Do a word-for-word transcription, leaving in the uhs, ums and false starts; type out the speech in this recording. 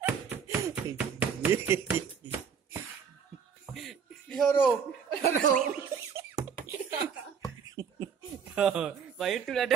Huruf. Huruf. Oh, Pak YouTube ada.